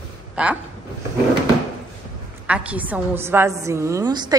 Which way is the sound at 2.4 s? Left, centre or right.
Centre.